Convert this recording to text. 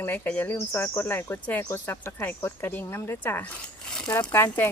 งใดก็อย่าลืมซอยกดไลค์กดแชร์กด Subscribe กดกระดิ่งนำด้วยจ้า สำหรับการแจ้ง